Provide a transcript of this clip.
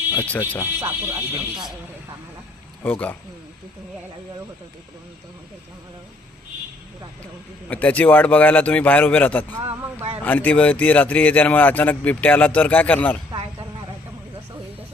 अच्छा. साकूर आश्रमशाळेवर आहे कामाला. हो का? तिथून यायला वेळ होतो तिकडून, तर मग त्याच्यामुळं रात्र होती. मग त्याची वाट बघायला तुम्ही बाहेर उभे राहतात? हा, मग बाहेर. आणि ती ती रात्री येते आणि मग अचानक बिबट्या आला तर काय करणार? काय करणार आता मग, जसं होईल तसं.